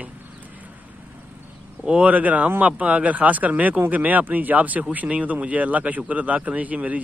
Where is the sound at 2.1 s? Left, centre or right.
Right.